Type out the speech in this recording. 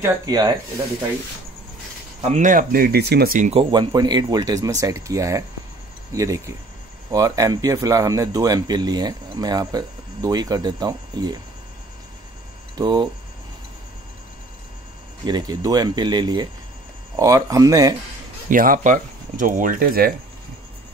क्या किया है, इधर दिखाइए, हमने अपनी डीसी मशीन को 1.8 वोल्टेज में सेट किया है, ये देखिए। और एम्पियर फ़िलहाल हमने 2 एम्पियर लिए हैं, मैं यहाँ पर 2 ही कर देता हूँ ये। तो ये देखिए 2 एम्पियर ले लिए और हमने यहाँ पर जो वोल्टेज है।